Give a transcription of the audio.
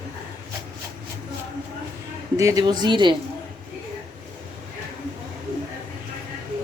দিয়ে দিব জিরে।